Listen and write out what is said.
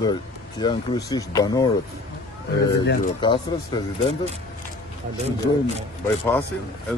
Që janë kryesisht banorët e Gjirokastrës, rezidentët, shfrytëzojnë bypassin.